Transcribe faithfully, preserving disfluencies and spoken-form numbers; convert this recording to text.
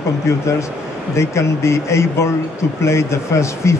Computers, they can be able to play the first.